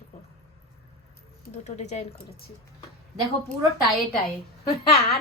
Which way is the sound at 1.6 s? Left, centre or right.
Left.